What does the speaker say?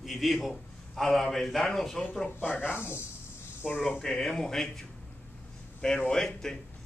Y dijo: a la verdad nosotros pagamos por lo que hemos hecho, pero este